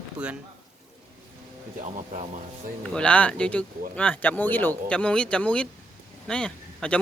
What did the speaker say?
เปื้อน จะเอามะพร้าวมาใส่ใน เวลา จุกๆ มา จับมูกอิดลูก จับมูกอิด จับมูกอิด ไหนอะ เอาจมูก